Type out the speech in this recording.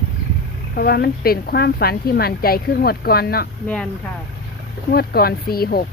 เพราะว่ามันเป็นความฝันที่มั่นใจคืองวดก่อนเนาะ แม่นค่ะ งวดก่อน46